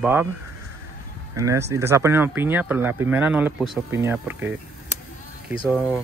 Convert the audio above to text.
Bob. Y le está poniendo piña, pero la primera no le puso piña porque quiso.